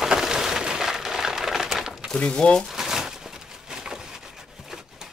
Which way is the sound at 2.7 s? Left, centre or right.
Centre.